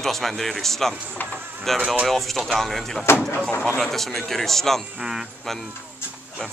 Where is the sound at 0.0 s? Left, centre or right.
Centre.